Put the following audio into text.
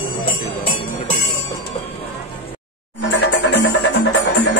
Cut ചെയ്തോ, അവിടെ നിന്ന് കട്ട് ചെയ്തോ.